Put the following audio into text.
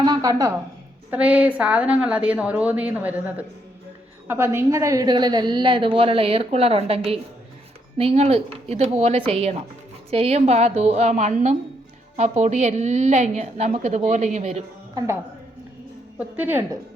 കണ്ടോ, ഇത്രയും സാധനങ്ങൾ അതിൽ നിന്ന് ഓരോന്നിൽ നിന്ന് വരുന്നത്. അപ്പം നിങ്ങളുടെ വീടുകളിലെല്ലാം ഇതുപോലുള്ള എയർ കൂളർ ഉണ്ടെങ്കിൽ നിങ്ങൾ ഇതുപോലെ ചെയ്യണം. ചെയ്യുമ്പോൾ ആ മണ്ണും ആ പൊടിയെല്ലാം ഇങ്ങ് നമുക്കിതുപോലെ ഇങ്ങ് വരും. കണ്ടോ, ഒത്തിരിയുണ്ട്.